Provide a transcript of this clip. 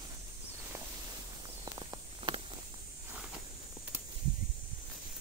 (no speech)